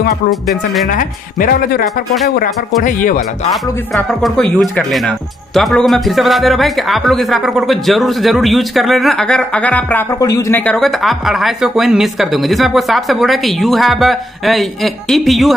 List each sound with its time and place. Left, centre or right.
0.3 s speech: centre
0.8 s speech: left
3.9 s speech: centre